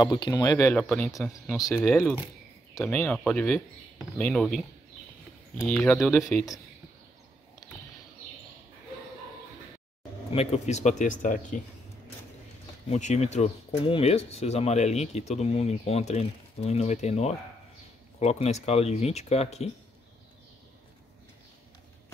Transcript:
Cabo que não é velho, aparenta não ser velho também, ó, pode ver, bem novinho. E já deu defeito. Como é que eu fiz para testar aqui? Multímetro comum mesmo, esses amarelinhos que todo mundo encontra aí no 1,99. Coloco na escala de 20K aqui.